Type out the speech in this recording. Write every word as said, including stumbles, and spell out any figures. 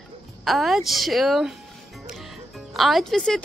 आज आज वैसे।